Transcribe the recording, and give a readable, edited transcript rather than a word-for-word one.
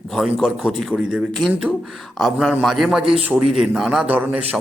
ভয়ঙ্কর ক্ষতি করে দেবে। কিন্তু আপনার মাঝে মাঝেই শরীরে নানা ধরনের